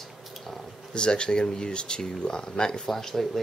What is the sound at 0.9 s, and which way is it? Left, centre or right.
Speech, left.